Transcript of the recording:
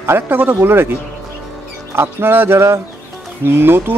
আরেকটা কথা বলে রাখি, আপনারা যারা নতুন